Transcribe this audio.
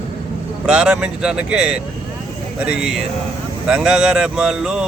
ప్రారంభించడానికి మరి రంగా గారి అభిమానులు,